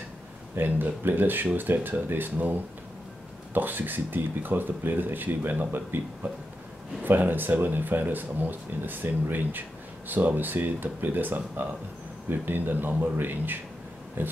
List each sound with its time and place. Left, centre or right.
0.6 s a man's voice: right